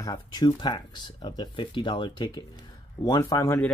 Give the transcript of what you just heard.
I have two packs of the $50 ticket. One 500.